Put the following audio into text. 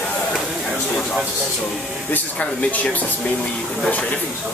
Steward's office. So this is kind of the midships. It's mainly administrative.